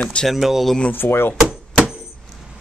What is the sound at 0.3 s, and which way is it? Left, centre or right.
Speech, centre.